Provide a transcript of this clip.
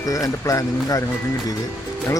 അതിന്റെ പ്ലാനിങ്ങും കാര്യങ്ങളൊക്കെ കിട്ടിയത്. ഞങ്ങൾ.